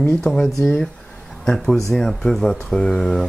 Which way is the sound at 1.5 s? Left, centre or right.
Centre.